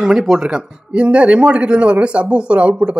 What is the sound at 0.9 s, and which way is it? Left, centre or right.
Speech, right.